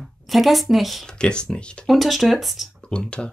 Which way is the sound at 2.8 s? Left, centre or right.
Left.